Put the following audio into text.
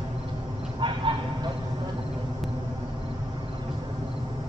(no speech)